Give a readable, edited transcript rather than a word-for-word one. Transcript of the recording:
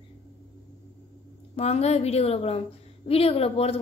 வாங்க வீடியோக்குள்ளே போகலாம். வீடியோக்குள்ளே போகிறதுக்கு